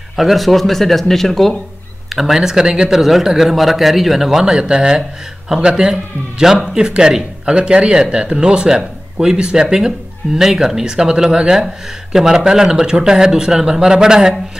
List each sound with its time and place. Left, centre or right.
0.1 s speech: centre
2.1 s speech: centre
2.9 s speech: centre